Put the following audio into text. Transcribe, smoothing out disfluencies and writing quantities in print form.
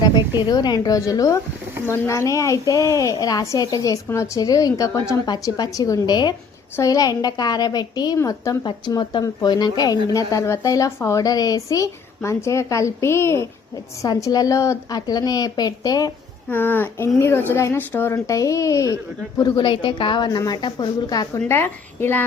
పెట్టిర్రు 2 రోజులు. మొన్ననే అయితే రాసి అయితే చేసుకుని వచ్చిర్రు. ఇంకా కొంచెం పచ్చి పచ్చిగా ఉండే. సో ఇలా ఎండ కారబెట్టి మొత్తం పచ్చి మొత్తం పోయినాక ఎండిన తర్వాత ఇలా పౌడర్ వేసి మంచిగా కలిపి సంచులలో అట్లనే పెడితే ఎన్ని రోజులైనా స్టోర్ ఉంటాయి, పురుగులు అయితే కావన్నమాట. పురుగులు కాకుండా ఇలా.